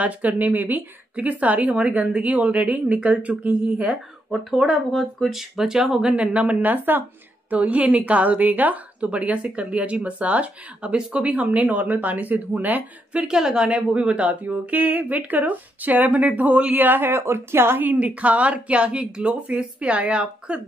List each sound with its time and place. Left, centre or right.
0.0 s a woman's voice: right
4.3 s speech: centre
6.1 s a woman's voice: right
13.4 s a woman's voice: centre
16.7 s a woman's voice: right
17.9 s a woman's voice: right